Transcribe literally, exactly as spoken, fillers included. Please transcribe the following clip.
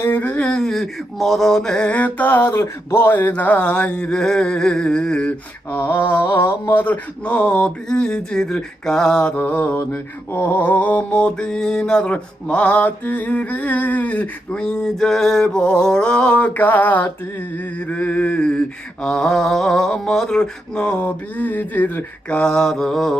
রে, মরণে তার ভয় নাই রে। আমার নবীজির কারণে ও মদিনার মাটি রে, তুই যে বড় কাটি রে, আমার নবীজির কারণে।